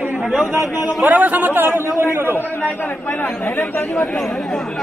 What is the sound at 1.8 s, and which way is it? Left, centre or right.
Speech, right.